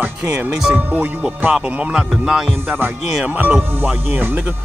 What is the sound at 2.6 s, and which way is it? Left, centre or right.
Speech, right.